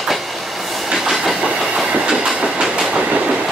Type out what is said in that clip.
(no speech)